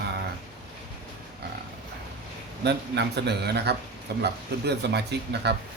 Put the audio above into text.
นำเสนอนะครับสำหรับเพื่อนๆสมาชิกนะครับ